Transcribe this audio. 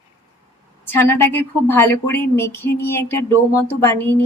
ছানাটাকে খুব ভালো করে মেখে নিয়ে একটা ডো মতো বানিয়ে।